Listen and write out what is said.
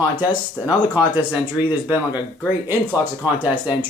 Contest, another contest entry. There's been like a great influx of contest entries.